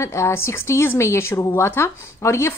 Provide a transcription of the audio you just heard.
60s में ये शुरू हुआ था और ये।